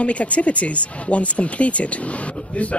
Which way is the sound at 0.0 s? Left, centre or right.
Left.